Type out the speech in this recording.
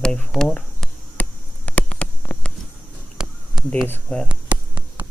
By 4 d square.